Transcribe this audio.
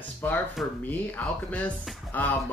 As far for me, Alchemist,